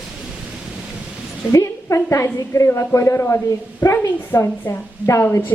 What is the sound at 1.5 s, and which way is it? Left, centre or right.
A woman's voice, left.